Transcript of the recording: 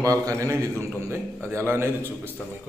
Balcony అనేది ఇది ఉంటుంది. అది ఎలా అనేది చూపిస్తాను మీకు.